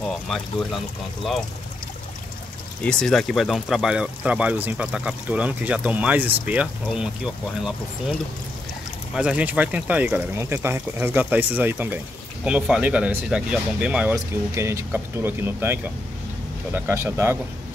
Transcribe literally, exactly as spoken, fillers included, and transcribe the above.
Ó, mais dois lá no canto lá, ó. Esses daqui vai dar um trabalho, trabalhozinho pra tá capturando, que já estão mais espertos. Ó, um aqui, ó, correndo lá pro fundo. Mas a gente vai tentar aí, galera. Vamos tentar resgatar esses aí também. Como eu falei, galera, esses daqui já estão bem maiores que o que a gente capturou aqui no tanque, ó. Que é o da caixa d'água.